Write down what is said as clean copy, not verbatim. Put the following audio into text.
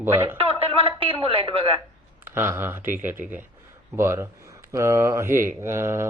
म्हणजे टोटल मला तीन मुलं आहेत बघा. हां हां ठीक आहे, ठीक आहे. बरं, हे.